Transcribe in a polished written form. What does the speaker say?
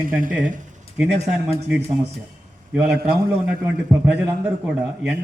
ఏంటంటే కిన్నెరసాని మంచినీటి సమస్య. ఇవాళ టౌన్లో ఉన్నటువంటి ప్రజలందరూ కూడా ఎండ.